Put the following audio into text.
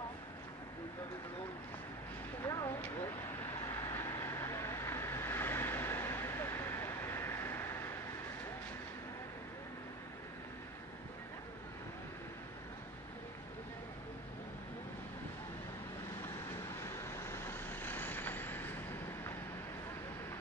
C'est bien, hein? Ouais.